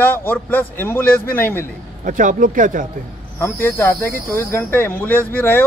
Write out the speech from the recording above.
और plus ambulance भी नहीं मिली। अच्छा, आप लोग क्या चाहते हैं? हम तो ये चाहते हैं कि 24 घंटे एम्बुलेंस भी रहे।